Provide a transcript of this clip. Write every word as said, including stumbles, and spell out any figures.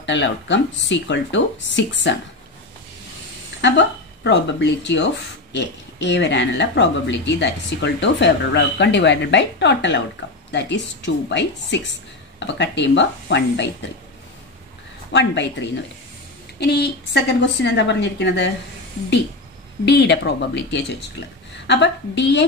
Total outcome is equal to six ആണ്. അപ്പോൾ probability of A, A വരാനുള്ള probability, that is equal to favourable outcome divided by total outcome, that is two by six. അപ്പോൾ cut ചെയ്യുമ്പോൾ one by three, one by three എന്ന് വരും. ഇനി second question എന്താ പറഞ്ഞിരിക്കുന്നത്? D, ഡിയുടെ പ്രോബബിലിറ്റിയാണ് ചോദിച്ചിട്ടുള്ളത്. അപ്പോൾ ഡിയെ.